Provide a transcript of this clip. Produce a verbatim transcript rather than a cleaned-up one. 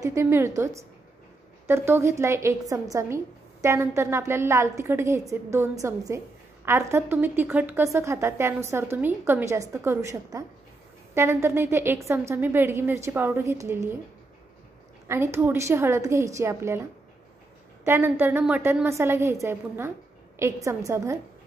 तिथे मिळतोच, तर तो घेतला आहे एक चमचा मी. त्यानंतर ना आपल्याला लाल तिखट घ्यायचे दोन चमचे. अर्थात तुम्ही तिखट कसं खाता त्यानुसार तुम्ही कमी जास्त करू शकता. त्यानंतर ना इथे एक चमचा मी बेडगी मिरची पावडर घेतलेली आहे आणि थोडीशी हळद घ्यायची आहे आपल्याला. त्यानंतर ना मटण मसाला घ्यायचा आहे पुन्हा एक चमचाभर.